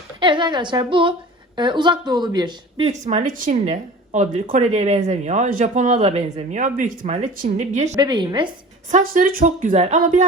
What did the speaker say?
Evet arkadaşlar, bu uzak doğulu bir, büyük ihtimalle Çinli olabilir. Koreli'ye benzemiyor. Japon'a da benzemiyor. Büyük ihtimalle Çinli bir bebeğimiz. Saçları çok güzel ama biraz